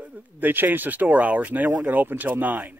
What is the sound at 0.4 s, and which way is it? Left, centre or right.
A man's voice, right.